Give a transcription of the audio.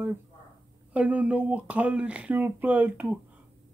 I don't know what college you apply to.